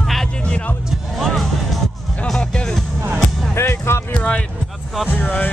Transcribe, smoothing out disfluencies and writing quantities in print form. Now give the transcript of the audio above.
Pageant, you know. Oh, Kevin. Hey, copyright. That's copyright.